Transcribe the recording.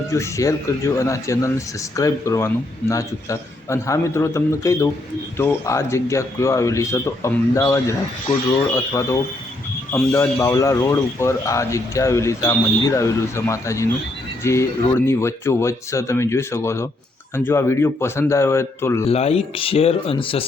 કરજો, શેર કરજો અને આ ચેનલને સબસ્ક્રાઈબ કરવાનું ના ચૂકતા. અને હા મિત્રો, તમને કહી દઉં તો આ જગ્યા કયો આવેલી છે, તો અમદાવાદ રાજકોટ રોડ અથવા તો અમદાવાદ બાવલા રોડ ઉપર આ જગ્યા આવેલી છે. આ મંદિર આવેલું છે માતાજીનું, જે રોડની વચ્ચોવચ્ચ છે, તમે જોઈ શકો છો. અને જો આ વિડીયો પસંદ આવ્યો હોય તો લાઈક, શેર અને